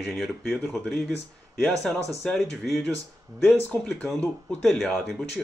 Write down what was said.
Engenheiro Pedro Rodrigues e essa é a nossa série de vídeos Descomplicando o Telhado Embutido.